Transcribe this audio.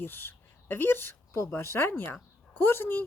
Вірш побажання кожній.